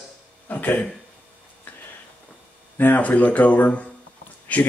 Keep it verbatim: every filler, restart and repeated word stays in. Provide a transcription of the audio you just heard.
Okay. Now if we look over, as you can